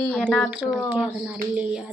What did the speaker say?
ಏನಾದರೂ. ಅದನ್ನು ಅಲ್ಲಿ.